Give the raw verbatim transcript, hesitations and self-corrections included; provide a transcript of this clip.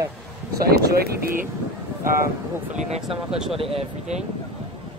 So I enjoyed the day. Um, hopefully next time I can show you everything.